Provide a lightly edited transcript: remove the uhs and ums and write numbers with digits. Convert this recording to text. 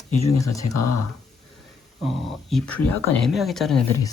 이 중에서 제가 잎을 약간 애매하게 자른 애들이 있어요.